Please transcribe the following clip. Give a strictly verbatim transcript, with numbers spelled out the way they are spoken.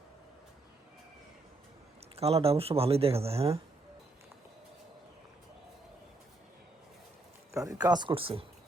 কালারটা অবশ্য ভালোই দেখা যায়। হ্যাঁ, গাড়ির কাজ করছে।